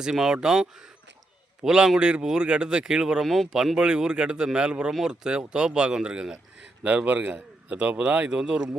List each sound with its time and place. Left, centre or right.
0.0 s speech: centre
3.2 s speech: centre
3.8 s a man's voice: centre